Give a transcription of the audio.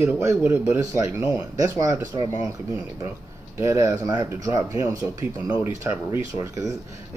Get away with it, but it's like knowing. That's why I have to start my own community, bro. Dead ass, and I have to drop gems so people know these type of resources, because